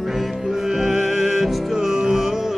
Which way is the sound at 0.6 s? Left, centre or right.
Centre.